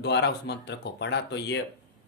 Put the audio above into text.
द्वारा उस मंत्र को पढ़ा तो ये।